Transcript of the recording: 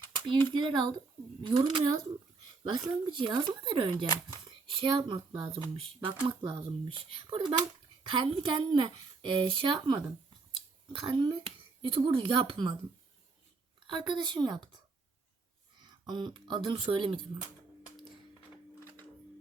Bilgiler aldım. Yorum başlangıcı yazmadan önce şey yapmak lazımmış. Bakmak lazımmış. Burada ben kendi kendime şey yapmadım. Kendime YouTuber yapmadım. Arkadaşım yaptı. Ama adını söylemeyeceğim.